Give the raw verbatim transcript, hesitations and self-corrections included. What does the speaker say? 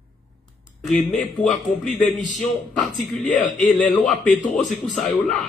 Entraînés pour accomplir des missions particulières. Et les lois Petro, c'est pour ça yo là.